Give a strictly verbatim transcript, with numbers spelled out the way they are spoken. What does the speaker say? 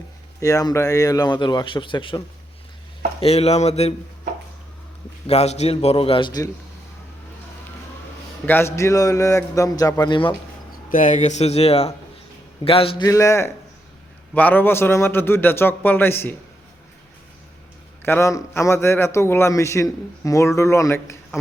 এ আমরা এই হলো আমাদের ওয়ার্কশপ সেকশন। এই হলো আমাদের গাছ ডিল, বড় গাছ ডিল। গাছ ডিল হলো একদম জাপানি মাল। দেখা গেছে যে গাছ ডিলে বারো বছরে মাত্র দুইটা চক পাল্টাইছি, কারণ আমাদের এতগুলা মেশিন, মোল্ড হলো অনেক।